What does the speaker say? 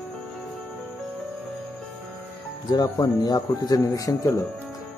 जर आपण या आकृतीचं निरीक्षण केलं.